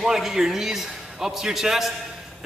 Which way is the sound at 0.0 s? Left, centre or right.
Centre.